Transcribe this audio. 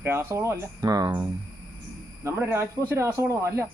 രാസവളമല്ല. നമ്മുടെ രാജ്ഫോസ് രാസവളമല്ല.